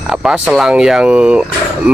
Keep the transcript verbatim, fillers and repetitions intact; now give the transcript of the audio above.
Apa selang yang.